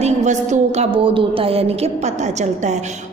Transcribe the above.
वस्तुओं का बोध होता है, यानी कि पता चलता है।